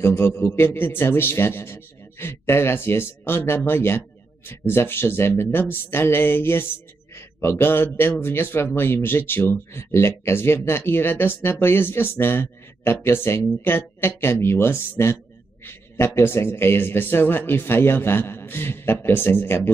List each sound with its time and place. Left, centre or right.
0.0 s speech: left